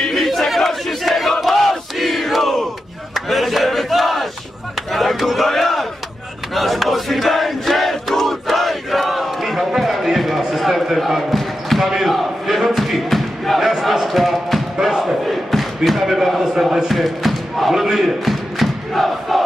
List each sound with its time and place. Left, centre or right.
0.0 s battle cry: centre
6.5 s crowd: centre
9.8 s a sound: centre
11.0 s basketball bounce: centre
11.9 s a sound: centre
13.7 s basketball bounce: centre
15.2 s a sound: centre
16.9 s basketball bounce: centre
17.8 s crowd: centre